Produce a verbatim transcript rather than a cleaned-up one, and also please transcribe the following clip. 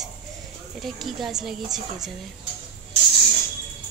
এটা কি গাছ লাগিয়েছে কে জানে।